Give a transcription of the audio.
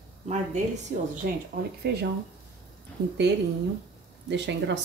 Mas delicioso, gente. Olha que feijão inteirinho. Deixar engrossar.